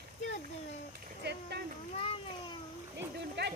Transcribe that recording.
చెప్తాను. నేను దుంకా.